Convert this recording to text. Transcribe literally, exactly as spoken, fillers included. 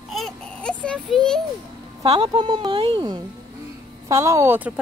Esse eu vi. Fala pra mamãe. Fala outro.